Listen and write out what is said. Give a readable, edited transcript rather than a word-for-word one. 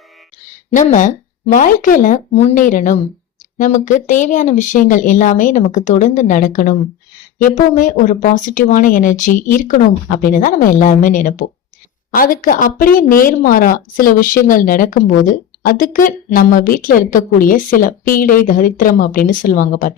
நம்ம வாழ்க்கையில முன்னேறணும், நமக்கு தேவையான விஷயங்கள் எல்லாமே நமக்கு தொடர்ந்து நடக்கணும், எப்பவுமே ஒரு பாசிட்டிவான எனர்ஜி இருக்கணும் அப்படின்னு தான் நம்ம எல்லாருமே நினைப்போம். அதுக்கு அப்படியே நேர்மாறா சில விஷயங்கள் நடக்கும்போது அதுக்கு நம்ம வீட்டுல இருக்கக்கூடிய சில பீடை தரித்திரம் அப்படின்னு சொல்லுவாங்க.